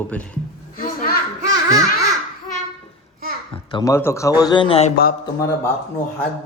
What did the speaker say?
પેલે. તમારે તો ખાવો જોઈએ ને. આ બાપ, તમારા બાપનો હાથ.